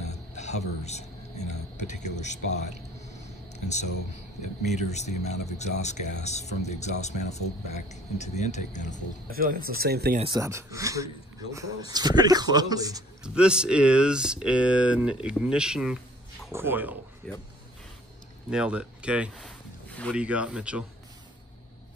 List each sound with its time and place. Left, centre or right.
0.4 s speech: left
3.2 s whispering: left
4.6 s speech: left
9.3 s speech: right
10.1 s speech: centre
13.2 s speech: centre
18.5 s speech: centre